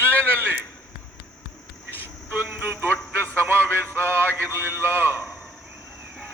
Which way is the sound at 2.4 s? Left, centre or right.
Right.